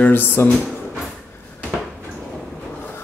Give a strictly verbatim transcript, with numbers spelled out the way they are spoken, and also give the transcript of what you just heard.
Here's some.